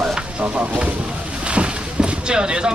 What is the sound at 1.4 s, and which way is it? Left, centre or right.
Boat, right.